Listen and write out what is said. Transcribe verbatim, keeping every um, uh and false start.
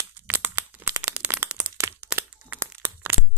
(no speech)